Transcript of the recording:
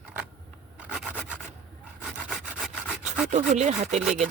ছোট হলে হাতে লেগে।